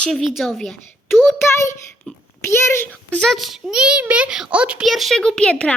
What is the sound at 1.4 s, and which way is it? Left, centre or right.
A child's voice, left.